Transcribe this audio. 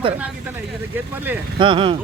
ಆಗಿದ್ದಾನೆ ಈಗ ಗೇಟ್ ಬರ್ಲಿ. ಹಾಂ ಹಾಂ.